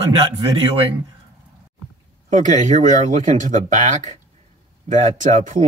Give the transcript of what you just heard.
I'm not videoing. Okay, here we are looking to the back. That pool